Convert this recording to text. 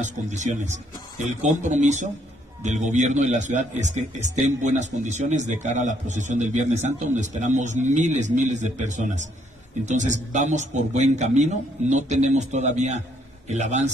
Condiciones. El compromiso del gobierno de la ciudad es que esté en buenas condiciones de cara a la procesión del Viernes Santo, donde esperamos miles, miles de personas. Entonces vamos por buen camino, no tenemos todavía el avance.